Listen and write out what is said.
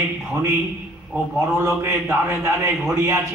ধনী ও বড়লোকের দ্বারে দ্বারে ঘুরিয়াছে।